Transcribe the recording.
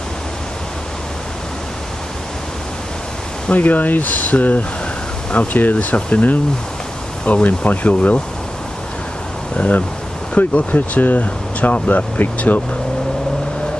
Hi guys, out here this afternoon over in Ponchel Villa. Quick look at a tarp that I've picked up.